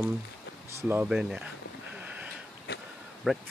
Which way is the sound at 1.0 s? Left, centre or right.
Centre.